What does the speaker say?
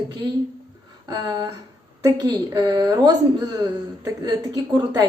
Такий розмір, такі коротенькі.